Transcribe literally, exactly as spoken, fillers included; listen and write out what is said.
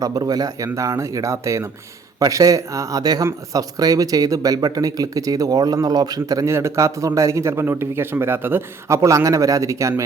Rubber വില എന്താണ് ഇടാത്തതെന്നും. പക്ഷേ ആ, അദ്ദേഹം സബ്സ്ക്രൈബ് ചെയ്ത് ബെൽ ബട്ടണിൽ ക്ലിക്ക് ചെയ്ത് ഓൾ എന്നുള്ള ഓപ്ഷൻ തിരഞ്ഞെടുക്കാത്തതുകൊണ്ടായിരിക്കും ചിലപ്പോൾ നോട്ടിഫിക്കേഷൻ വരാത്തത്. അപ്പോൾ അങ്ങനെ വരാതിരിക്കാൻ.